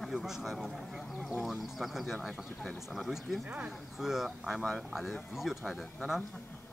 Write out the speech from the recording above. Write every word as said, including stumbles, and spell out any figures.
Videobeschreibung und da könnt ihr dann einfach die Playlist einmal durchgehen für einmal alle Videoteile. Na dann.